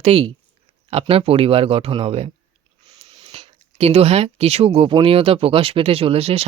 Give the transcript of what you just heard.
আপনার পরিবার গঠন হবে। কিন্তু হ্যাঁ, কিছু গোপনীয়তা প্রকাশ পেতে চলেছে।